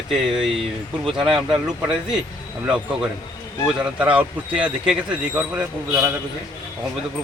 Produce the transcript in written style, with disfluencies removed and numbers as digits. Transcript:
ওই পূর্ব থানায় আমরা লোক পাঠাইছি, আমরা অপেক্ষা করেন। পূর্ব থানা তারা আউটপোস্ট থেকে দেখে গেছে, দেখার পরে পূর্ব থানা কইছে এখন পর্যন্ত।